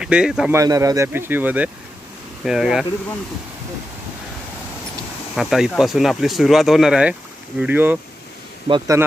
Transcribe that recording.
इकडे सांभाळणार आहोत या पिशवीमध्ये. हे बघा. आता इथपासून आपली सुरुवात होणार आहे. व्हिडिओ बघताना.